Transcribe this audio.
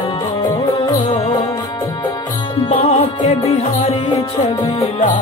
हो। बांके बिहारी छवि।